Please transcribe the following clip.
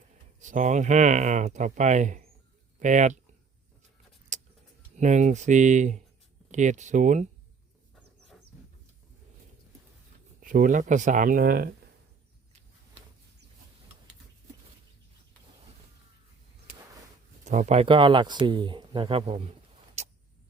25ต่อไป 8 1 4 7 0 0แล้วก็3นะฮะ ต่อไปก็เอาหลัก4นะครับผม